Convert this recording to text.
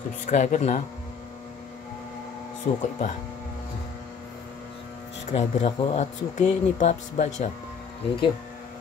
Subscriber na, suki pa. Subscriber ako at suki ni Paps Bike Shop. Thank you.